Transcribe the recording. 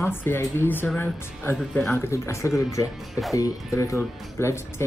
Off, the IVs are out, other than I still got a drip, but the little blood thing.